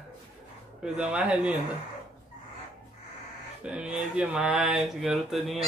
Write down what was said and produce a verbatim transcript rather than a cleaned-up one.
Coisa mais linda. Fêmea é demais, garota linda.